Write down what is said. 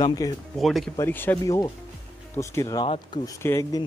के बोर्ड की परीक्षा भी हो तो उसकी रात को उसके एक दिन।